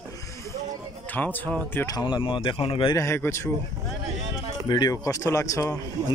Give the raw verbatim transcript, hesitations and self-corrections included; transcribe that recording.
ठाउँ छ, त्यो ठाउँलाई म देखाउन गइरहेको छु। भिडियो कस्तो लाग्छ?